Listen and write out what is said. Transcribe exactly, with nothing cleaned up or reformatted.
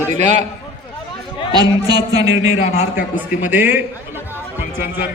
दिल्या. पंचाचा निर्णय राहणार त्या कुस्तीमध्ये. पंचांचा.